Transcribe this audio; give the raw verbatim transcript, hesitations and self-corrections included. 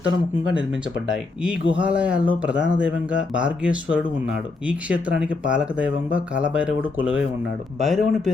ఉత్తరముఖంగా నిర్మించబడ్డాయి. ఈ గుహాలయాల్లో ప్రధాన దైవంగా భార్గేశ్వరుడు ఉన్నాడు. ఈ క్షేత్రానికి పాలక దైవంగా కాలభైరవుడు కొలువై ఉన్నాడు. భైరవుని పేరు.